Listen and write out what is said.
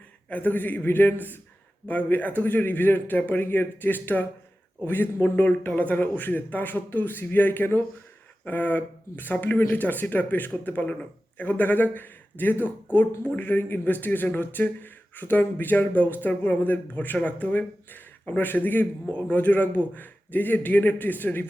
এত কিছু এভিডেন্স বা এত কিছু এভিডেন্স ট্যাম্পারিংয়ের চেষ্টা অভিজিৎ মণ্ডল টালা থানার ওসিদের, তা সত্ত্বেও সিবিআই কেন সাপ্লিমেন্টারি চার্জশিটটা পেশ করতে পারলো না? এখন দেখা যাক, যেহেতু court monitoring investigation হচ্ছে, সুতরাং বিচার ব্যবস্থার উপর আমাদের ভরসা রাখতে হবে। আমরা সেদিকেই নজর রাখবো যে ডিএনএ টেস্টের।